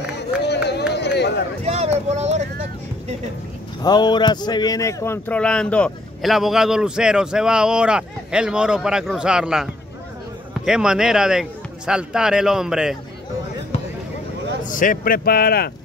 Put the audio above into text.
Ahora se viene controlando el abogado Lucero. Se va ahora el moro para cruzarla. Qué manera de saltar el hombre. Se prepara.